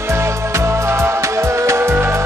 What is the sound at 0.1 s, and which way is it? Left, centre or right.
Music, right.